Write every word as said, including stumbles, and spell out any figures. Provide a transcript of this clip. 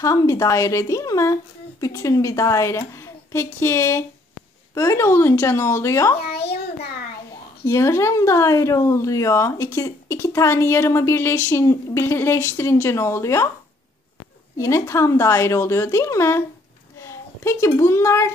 Tam bir daire değil mi? Bütün bir daire. Peki böyle olunca ne oluyor? Yarım daire. Yarım daire oluyor. İki, iki tane yarımı birleşin, birleştirince ne oluyor? Yine tam daire oluyor değil mi? Peki bunlar